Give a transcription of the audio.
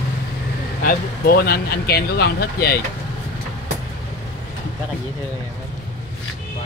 Buôn anh Ken của con thích gì? Rất là dễ thương em.